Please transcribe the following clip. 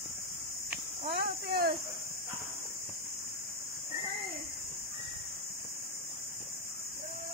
Wow, Tius.